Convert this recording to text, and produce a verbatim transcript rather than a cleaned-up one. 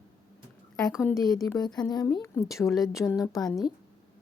এখন দিয়ে দিব এখানে আমি ঝোলের জন্য পানি।